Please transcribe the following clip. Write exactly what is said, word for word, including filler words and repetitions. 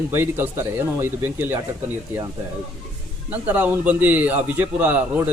ಬೈದು ಕಳಿಸ್ತಾರೆ, ಏನೋ ಇದು ಬೆಂಕಿಯಲ್ಲಿ ಆಟ ಆಡ್ಕೊಂಡು ಇರ್ತೀಯಾ ಅಂತ ಹೇಳ್ತೀವಿ. ನಂತರ ಅವನು ಬಂದು ಆ ವಿಜಯಪುರ ರೋಡ್.